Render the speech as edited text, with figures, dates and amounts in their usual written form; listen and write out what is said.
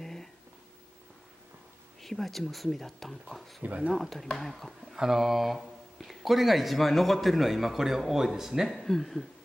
火鉢も炭だったんか。そうやな、当たり前か。これが一番残ってるのは今これ多いですね。